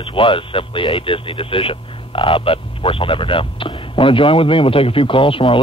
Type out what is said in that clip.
Was simply a Disney decision. But, of course, I'll never know. Want to join with me? We'll take a few calls from our